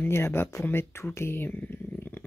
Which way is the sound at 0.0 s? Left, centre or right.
Left.